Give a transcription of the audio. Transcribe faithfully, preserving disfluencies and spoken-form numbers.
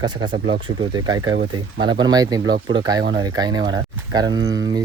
कसा कसा blog shoot होतोय, काय काय होतंय, मला पण माहीत नाही ब्लॉग पुढं काय होणार आहे, काय नाही होणार, कारण मी.